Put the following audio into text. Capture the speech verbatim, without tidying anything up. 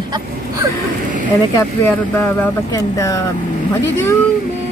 En ik heb weer de welbekende Honeydew.